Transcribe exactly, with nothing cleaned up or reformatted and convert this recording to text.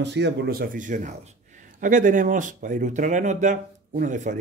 Por los aficionados. Acá tenemos, para ilustrar la nota, uno de